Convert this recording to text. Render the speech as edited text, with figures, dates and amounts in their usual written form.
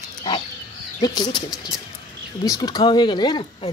দেখছে দেখছে দেখছে, বিস্কুট খাওয়া হয়ে গেলে জানো।